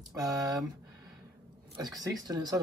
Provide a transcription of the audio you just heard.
As you can see, still inside.